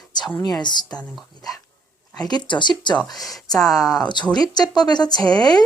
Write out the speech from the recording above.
정리할 수 있다는 겁니다. 알겠죠? 쉽죠? 자, 조립제법에서 제일